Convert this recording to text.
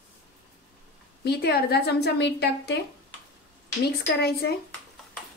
मी इथे अर्धा चमचा मीठ टाकते. मिक्स करायचंय.